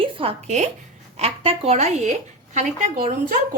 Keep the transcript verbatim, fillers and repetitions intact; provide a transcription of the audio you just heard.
এই ফাঁকে একটা কড়াইয়ে খানিকটা গরম জল।